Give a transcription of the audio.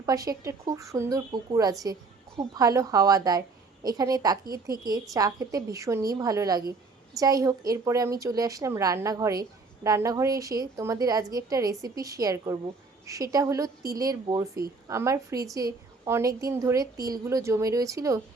পাশে একটা খুব সুন্দর পুকুর আছে, খুব ভালো হাওয়া দেয়। এখানে তাকিয়ে থেকে চা খেতে ভীষণই ভালো লাগে। যাই হোক, এরপরে আমি চলে আসলাম রান্নাঘরে। রান্নাঘরে এসে তোমাদের আজকে একটা রেসিপি শেয়ার করব, সেটা হলো তিলের বরফি। আমার ফ্রিজে অনেক দিন ধরে তিলগুলো জমে রয়েছিল।